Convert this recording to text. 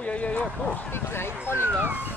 Yeah, of course. Big name, Hollyrock.